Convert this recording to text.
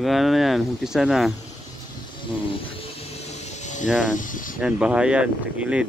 Ano na yan, umpisa na. Oh. Yan, yan, bahayan sa gilid.